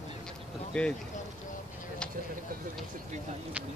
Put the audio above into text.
Peg.